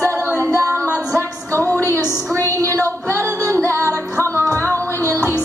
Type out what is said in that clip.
Settling down, my text go to your screen. You know better than that. I come around when you least.